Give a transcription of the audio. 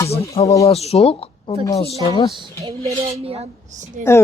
Havalar soğuk. Ondan sonra Evleri olmayan kişiler.